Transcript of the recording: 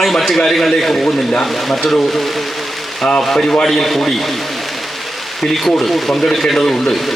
മറ്റു കാര്യങ്ങളിലേക്ക് പോകുന്നില്ല. മറ്റൊരു പരിപാടിയിൽ കൂടി പിലിക്കോട് പങ്കെടുക്കേണ്ടതുണ്ട്.